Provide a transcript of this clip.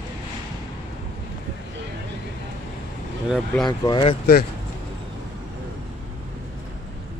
Mira el blanco este.